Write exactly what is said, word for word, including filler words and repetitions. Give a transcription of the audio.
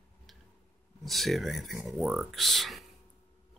Let's see if anything works.